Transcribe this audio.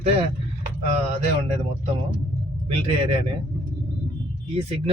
అయితే అదే ఉండేది మొత్తము మిలిటరీ ఏరియానే. ఈ సిగ్నల్.